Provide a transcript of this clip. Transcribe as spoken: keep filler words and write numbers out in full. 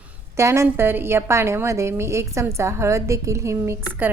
त्यानंतर या पाण्यामध्ये मी एक चमचा हळद देखील ही मिक्स करणार.